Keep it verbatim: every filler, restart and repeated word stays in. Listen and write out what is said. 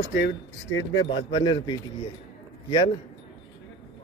State state में भाजपा ने repeat की है, किया ना।